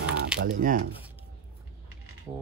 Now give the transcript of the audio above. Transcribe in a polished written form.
Nah, baliknya.